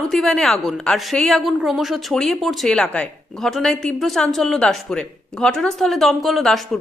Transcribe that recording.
মারুতি ভ্যানে আগুন, আর সেই আগুন ক্রমশ ছড়িয়ে পড়ছে এলাকায়। ঘটনায় তীব্র চাঞ্চল্য দাসপুরে। ঘটনাস্থলে দমকল ও দাসপুর।